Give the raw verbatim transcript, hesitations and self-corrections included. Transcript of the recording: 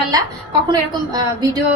কখনো এরকম ভিডিও।